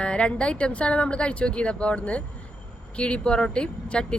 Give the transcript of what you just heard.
രണ്ട് ഐറ്റംസാണ് നമ്മൾ കഴിച്ചു നോക്കിയത്. അപ്പോൾ അവിടുന്ന് കിഴി പൊറോട്ടയും ചട്ടി.